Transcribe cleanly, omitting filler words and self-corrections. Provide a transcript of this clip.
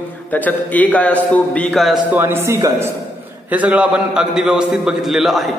त्याच्यात ए काय असतो, बी काय असतो आणि सी काय असतो, हे सगळं आपण अगदी व्यवस्थित बघितलेलं आहे.